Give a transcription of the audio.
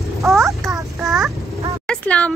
ओ काका। अस्सलाम।